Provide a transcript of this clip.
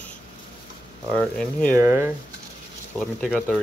Are in here. So let me take out the